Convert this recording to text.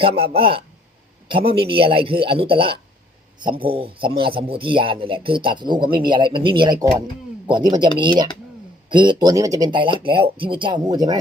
คำว่าไม่มีอะไรคืออนุตตร สัมโพสัมมาสัมโพธิญาณนั่นแหละคือตรัสรู้ก็ไม่มีอะไรมันไม่มีอะไรก่อนก่อนที่มันจะมีเนี่ย คือตัวนี้มันจะเป็นไตรลักษณ์แล้วที่พระเจ้าพูดใช่ไหม